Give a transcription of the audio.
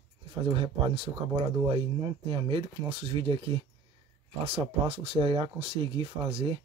Quer fazer o reparo no seu carburador aí, não tenha medo, que nossos vídeos aqui, passo a passo, você irá conseguir fazer.